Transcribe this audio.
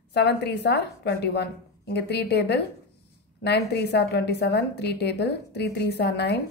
7 threes are 21. இங்கே 3 table, 9 threes are 27, 3 table, 3 threes are 9.